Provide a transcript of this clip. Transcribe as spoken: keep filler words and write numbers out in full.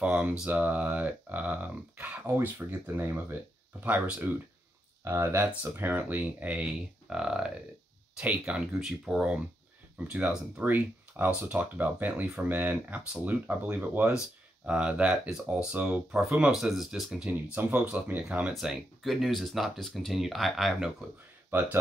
Parfums, uh, um, God, I always forget the name of it, Papyrus Oud. Uh, that's apparently a uh, take on Gucci Pour Homme from two thousand three. I also talked about Bentley for Men, Absolute, I believe it was. Uh, that is also, Parfumo says it's discontinued. Some folks left me a comment saying, good news, it's not discontinued. I, I have no clue. But uh,